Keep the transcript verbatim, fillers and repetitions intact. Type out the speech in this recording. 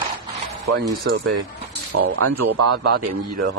欢迎设备哦，安卓八八点一了。